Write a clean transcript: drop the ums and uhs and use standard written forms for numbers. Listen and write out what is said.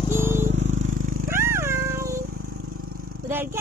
उधर क्या?